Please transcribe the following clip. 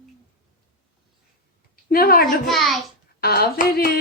Ne vardı bu? Kakay. Aferin.